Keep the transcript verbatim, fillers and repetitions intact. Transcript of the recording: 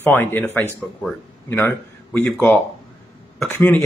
Find in a Facebook group, you know, where you've got a community.